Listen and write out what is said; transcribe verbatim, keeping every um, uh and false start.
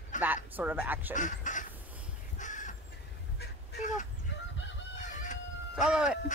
That sort of action. Here you go. Swallow it.